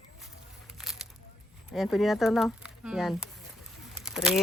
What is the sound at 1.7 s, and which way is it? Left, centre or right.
Speech, centre.